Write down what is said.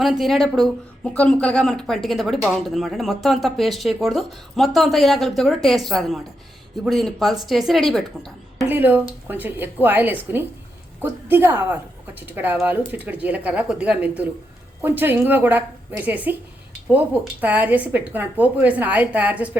మనం తినేటప్పుడు ముక్కలు ముక్కలుగా మనకి పంటి కింద పడి బాగుంటుంది అనమాట. అంటే మొత్తం అంతా పేస్ట్ చేయకూడదు, మొత్తం అంతా ఇలా కలిపితే కూడా టేస్ట్ రాదనమాట. ఇప్పుడు దీన్ని పల్స్ చేసి రెడీ పెట్టుకుంటాను. బాండ్లీలో కొంచెం ఎక్కువ ఆయిల్ వేసుకుని కొద్దిగా ఆవాలు, ఒక చిటికెడు ఆవాలు, చిటికెడు జీలకర్ర, కొద్దిగా మెంతులు, కొంచెం ఇంగువ కూడా వేసేసి పోపు తయారు చేసి పెట్టుకున్నాను. పోపు వేసిన ఆయిల్ తయారు చేసి.